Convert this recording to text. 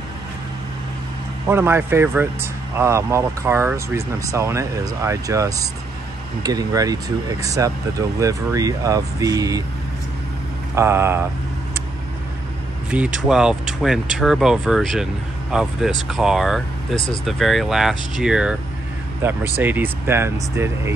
One of my favorite model cars, reason I'm selling it is I just am getting ready to accept the delivery of the V12 twin turbo version of this car. This is the very last year that Mercedes-Benz did a